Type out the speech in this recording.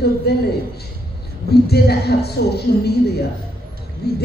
Village. We didn't have social media. We